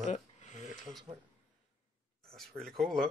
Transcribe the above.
But Get close on it. That's really cool though.